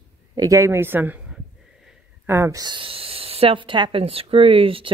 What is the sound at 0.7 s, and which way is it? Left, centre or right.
Speech, right.